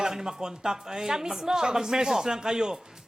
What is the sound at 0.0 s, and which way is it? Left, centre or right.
Speech, centre.